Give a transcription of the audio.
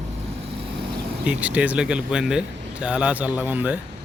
Peak స్టేజ్లోకి వెళ్ళిపోయింది. చాలా చల్లగా ఉంది.